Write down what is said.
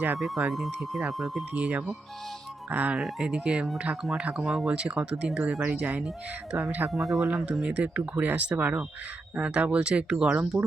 যাবে কয়েকদিন থেকে, তারপর ওকে দিয়ে যাব। আর এদিকে ঠাকুমাও বলছে কতদিন তোদের বাড়ি যায়নি। তো আমি ঠাকুমাকে বললাম তুমিও তো একটু ঘুরে আসতে পারো। তা বলছে একটু গরম পড়ুক।